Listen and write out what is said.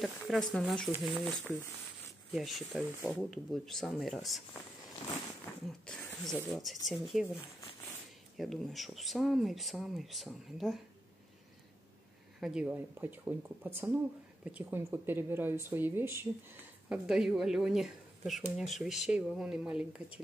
Это как раз на нашу генуэзскую, я считаю, погоду будет в самый раз. Вот, за 27 евро. Я думаю, что в самый, в самый, в самый, да? Одеваем потихоньку пацанов, потихоньку перебираю свои вещи, отдаю Алене, потому что у меня ж вещей вагон и маленькая.